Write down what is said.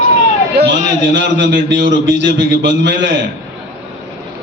ಮಾನ್ಯ ಜನಾರ್ದನ್ ರೆಡ್ಡಿ ಅವರು ಬಿಜೆಪಿಗೆ ಬಂದ ಮೇಲೆ.